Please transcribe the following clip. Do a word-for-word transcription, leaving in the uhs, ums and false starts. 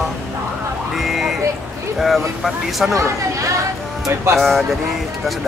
Di eh, bertempat di Sanur. Bypass. Uh, jadi kita sedang